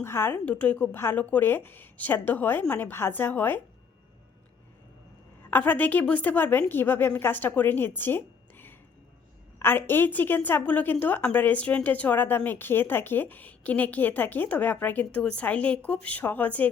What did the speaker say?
হাড় দুটোই খুব ভালো করে সেদ্ধ হয়, মানে ভাজা হয়। আপনারা দেখে বুঝতে পারবেন কীভাবে আমি কাজটা করে নিচ্ছি। আর এই চিকেন চাপগুলো কিন্তু আমরা রেস্টুরেন্টে চড়া দামে খেয়ে থাকি, কিনে খেয়ে থাকি। তবে আপনারা কিন্তু চাইলেই খুব সহজে।